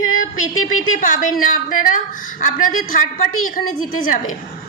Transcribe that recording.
পেতে পেতে পাবেন না আপনারা, আপনাদের থার্ড পার্টি এখানে জিতে যাবে।